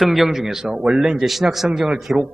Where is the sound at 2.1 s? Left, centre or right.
Centre.